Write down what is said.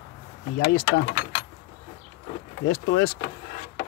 Y ahí está. Esto es.